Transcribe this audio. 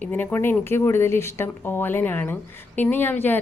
ഇതിനെക്കൊണ്ട് എനിക്ക് കൂടുതൽ ഇഷ്ടം ഓലനാണ്. പിന്നെ ഞാൻ വിചാരിച്ചു.